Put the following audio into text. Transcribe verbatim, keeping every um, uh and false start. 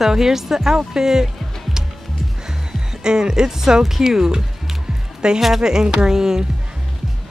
So here's the outfit, and it's so cute. They have it in green.